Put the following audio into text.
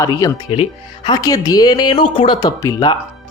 ಅಂತ ಹೇಳಿ. ಆಕೆಯದ್ದೇನೇನೂ ಕೂಡ ತಪ್ಪಿಲ್ಲ.